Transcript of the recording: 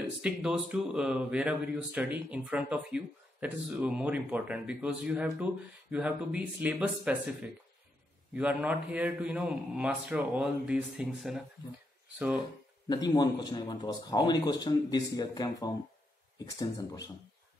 Stick those to wherever you study in front of you. That is more important, because you have to be syllabus specific. You are not here to master all these things, you know. So Nadeem, one question I want to ask: how many questions this year came from extension portion?